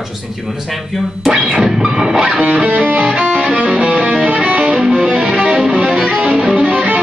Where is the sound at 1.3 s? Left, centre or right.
Centre.